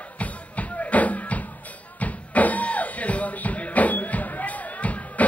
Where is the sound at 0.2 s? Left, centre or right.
Left.